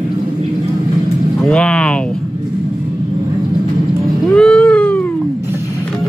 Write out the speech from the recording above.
Wow. Woo!